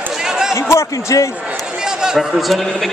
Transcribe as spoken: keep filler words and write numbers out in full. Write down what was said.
Keep working, Jay. Representing the